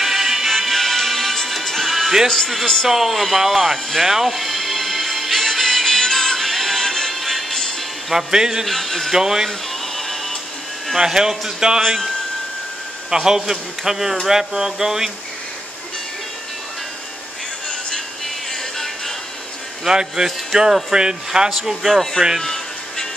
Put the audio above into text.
This is the song of my life now. My vision is going. My health is dying. My hopes of becoming a rapper are going. Like this girlfriend, high school girlfriend.